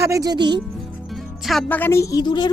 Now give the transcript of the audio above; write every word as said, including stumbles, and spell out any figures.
যদি ছাদ বাগানে ইঁদুরের।